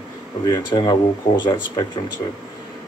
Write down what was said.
of the antenna will cause that spectrum to